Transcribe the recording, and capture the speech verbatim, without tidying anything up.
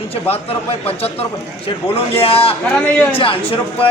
तीनशे बहात्तर रुपये, पंच्याहत्तर रुपये. शेठ बोलून घ्या. तीनशे ऐंशी रुपये.